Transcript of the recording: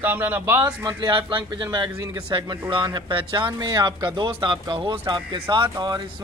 Kamran Abbas, monthly high flying pigeon magazine के segment उड़ान है पहचान में आपका दोस्त, आपका होस्ट आपके साथ। और इस